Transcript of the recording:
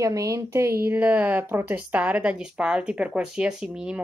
Ovviamente il protestare dagli spalti per qualsiasi minimo.